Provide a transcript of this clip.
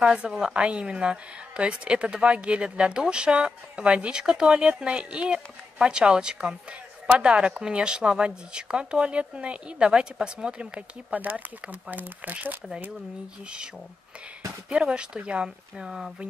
Показывала, а именно, то есть это два геля для душа, водичка туалетная и мочалочка. В подарок мне шла водичка туалетная, и давайте посмотрим, какие подарки компания Yves Rocher подарила мне еще. И первое, что я